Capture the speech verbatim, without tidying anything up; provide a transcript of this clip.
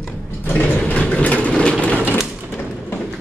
(no speech)